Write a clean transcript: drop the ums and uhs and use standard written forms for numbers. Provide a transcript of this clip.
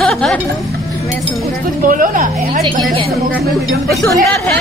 मैं सुंदर। कुछ बोलो ना। सुंदर है।